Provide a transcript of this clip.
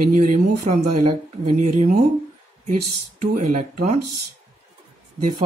When you remove its two electrons, they